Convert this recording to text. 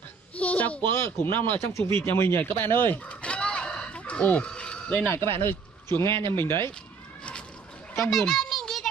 Sao có khủng long nào trong chuồng vịt nhà mình nhỉ các bạn ơi? Ồ, đây này các bạn ơi, chuồng ngan nhà mình đấy. Trong vườn.